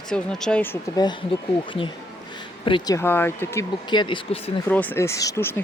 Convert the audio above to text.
Це означає, що тебе до кухні притягають. Такий букет искусственных роз, штучних.